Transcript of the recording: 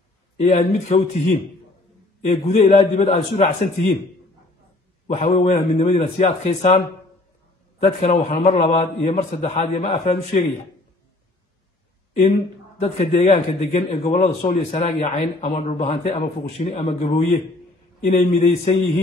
Ee aad midka u tihiin, ee guda ilaa dibad aad isu raacsan tihiin, waxa weye waa inaad midnimadiina sii adkaysaan. Dadkana waxaan mar labaad iyo mar saddexaad iyo mar afraad u sheegaya in dadka deegaanka degan ee gobollada Sool iyo Sanaag iyo Cayn, ama Dhulbahante ama Fuqshini ama Gabooye, inay midaysan yihiin.